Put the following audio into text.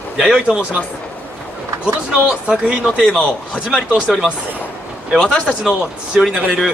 弥生と申します。今年の作品のテーマを始まりとしております。私たちの血潮に流れる。